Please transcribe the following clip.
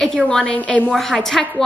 If you're wanting a more high-tech